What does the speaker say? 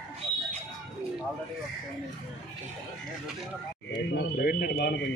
Already ఒక 7 8 చేశారు. నేను రొటీన్లో. ప్రైవేట్ నెట్ బాగానే.